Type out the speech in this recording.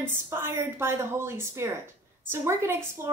Inspired by the Holy Spirit. So we're going to explore.